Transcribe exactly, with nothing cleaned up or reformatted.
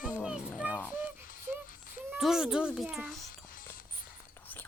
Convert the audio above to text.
Oğlum ya. Dur dur bir dur. Dur bir Mustafa, dur ya.